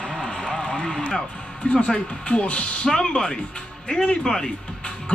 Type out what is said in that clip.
Wow. I mean, now he's going to say, well, somebody, anybody.